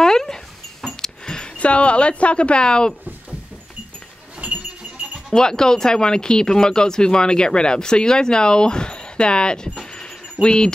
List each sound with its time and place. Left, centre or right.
0.0 s dog: centre
0.8 s a sound: centre
1.6 s speech: left
4.4 s alarm clock: right
5.3 s speech: centre